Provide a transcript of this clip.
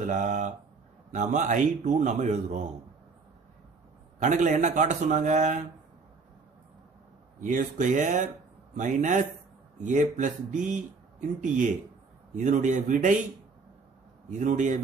பதிலாக நாம I2 நம்ம எழுதுறோம். கணக்கில் என்ன காட்ட சொன்னாங்க? A square minus A plus D into A. இதனுடைய விடை.